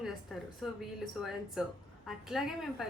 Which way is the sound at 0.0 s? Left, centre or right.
Centre.